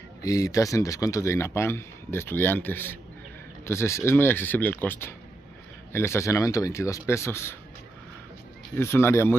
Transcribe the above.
Y te hacen descuentos de INAPAM, de estudiantes. Entonces es muy accesible el costo. El estacionamiento 22 pesos. Es un área muy